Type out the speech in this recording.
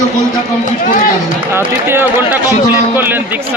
গোলটা কমপ্লিট করে গেল। তৃতীয় গোলটা কমপ্লিট করলেন দীক্ষা।